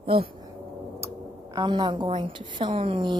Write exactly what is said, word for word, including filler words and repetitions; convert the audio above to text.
Well, I'm not going to film.